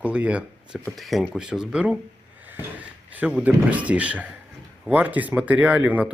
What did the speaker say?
Коли я це потихеньку все зберу, все буде простіше. Вартість матеріалів на